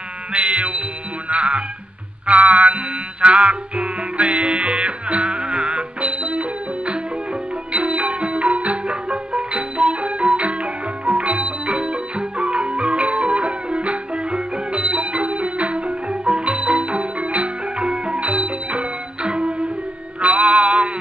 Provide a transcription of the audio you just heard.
นิ้วหนัก คันชัก ตี ร้อง